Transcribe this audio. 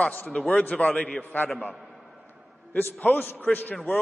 In the words of Our Lady of Fatima, this post-Christian world.